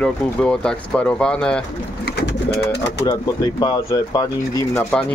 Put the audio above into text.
Roku było tak sparowane. Akurat po tej parze panin dim na panin.